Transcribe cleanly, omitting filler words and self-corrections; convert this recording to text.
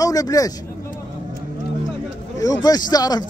ولا بلاش؟ وباش تعرف.